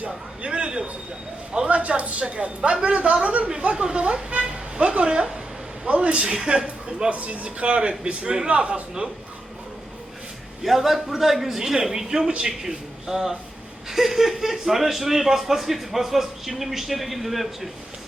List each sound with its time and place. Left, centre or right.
0.4 s a sound: right
1.6 s a sound: right
2.2 s a man's voice: right
3.8 s vehicle: right
5.9 s a man's voice: right
7.1 s speech: right
7.4 s a man's voice: right
10.6 s a man's voice: centre